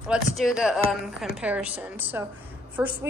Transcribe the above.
Let's do the comparison. So first we